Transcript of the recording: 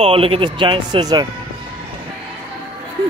Oh, look at this giant scissor.